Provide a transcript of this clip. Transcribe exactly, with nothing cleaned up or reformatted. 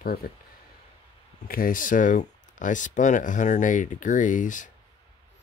Perfect. Okay, so I spun it a hundred eighty degrees.